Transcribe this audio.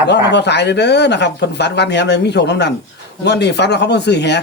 รอพอสายเลยเด้อนะครับเพิ่นฝันวันแหเลยมีโชคน้ำนั่นงวดนี้ฝันว่าเขามาซื้อแห